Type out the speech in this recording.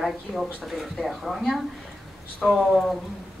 Όπως τα τελευταία χρόνια. Στο